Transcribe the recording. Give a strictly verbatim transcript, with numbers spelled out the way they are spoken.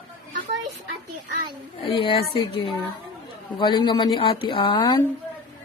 Ako is Ate Ann. Yes, sige. Ang galing naman ni Ate Ann.